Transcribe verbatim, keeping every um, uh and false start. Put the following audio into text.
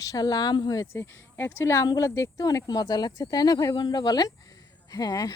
মাশাআল্লাহ আম হয়েছে। অ্যাকচুয়ালি আমগুলো দেখতেও অনেক মজা লাগছে, তাই না ভাই বোনরা বলেন? হ্যাঁ।